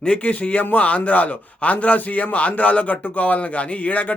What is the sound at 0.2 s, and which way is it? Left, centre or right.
Speech, left.